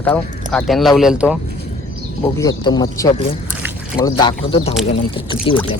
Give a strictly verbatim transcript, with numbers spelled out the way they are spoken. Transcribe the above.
काट्यान लावलेला तो बघू शकतो मच्छी आपली. मला दाखवतो धावल्यानंतर किती भेटल्या.